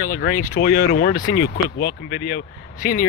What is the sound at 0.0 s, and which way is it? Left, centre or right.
Speech, left.